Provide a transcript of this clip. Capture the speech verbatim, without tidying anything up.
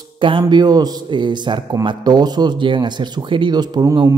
Cambios eh, sarcomatosos llegan a ser sugeridos por un aumento.